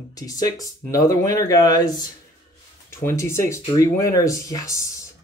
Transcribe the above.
26, another winner, guys. 26, 3 winners. Yes.